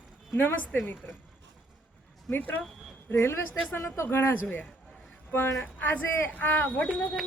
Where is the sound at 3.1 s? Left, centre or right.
Left.